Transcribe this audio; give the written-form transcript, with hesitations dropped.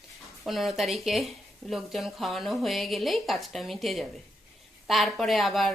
15 তারিখে লোকজন খাওয়ানো হয়ে গেলেই কাজটা মিটে যাবে। তারপরে আবার।